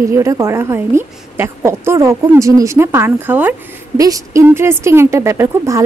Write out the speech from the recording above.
ভিডিওটা করা হয়নি। দেখো কত রকম জিনিস না পান খাওয়ার, বেশ ইন্টারেস্টিং একটা ব্যাপার, খুব ভালো।